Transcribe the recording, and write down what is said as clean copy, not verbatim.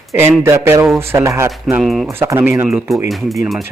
And pero sa lahat ng, sa karamihan ng lutuin, hindi naman siya.